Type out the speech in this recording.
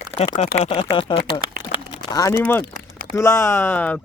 आणि मग तुला.